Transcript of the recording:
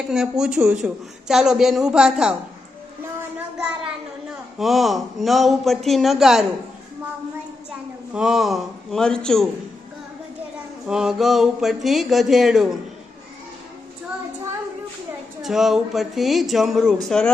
એકને પૂછું છું. ચાલો બેન, ઊભા થાવ. ન નગારાનો ન. હા, ન ઉપરથી નગારું. મ મરચાનો મ. હા, મરચું. ગ ગધેડાનો. હા, ગ ઉપરથી ગધેડું. જ જમરૂખનો જ. જ ઉપરથી જમરૂખ. સરસ.